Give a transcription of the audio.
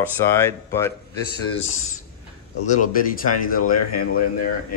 Outside, but this is a little bitty tiny little air handler in there.